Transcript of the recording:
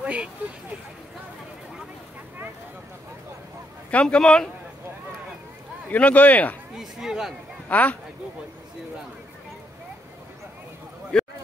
Come, come on. You're not going ah? Easy run. Huh? I go for easy run.